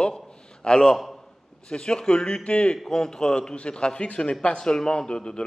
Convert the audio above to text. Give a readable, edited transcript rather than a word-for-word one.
Alors, c'est sûr que lutter contre tous ces trafics, ce n'est pas seulement de